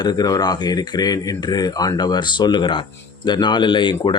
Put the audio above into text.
தருகிறவராக இருக்கிறேன் என்று ஆண்டவர் சொல்லுகிறார். இந்த நாளிலையும் கூட.